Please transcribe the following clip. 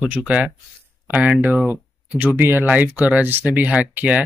हो चुका है। एंड जो भी है लाइव कर रहा है, जिसने भी हैक किया है।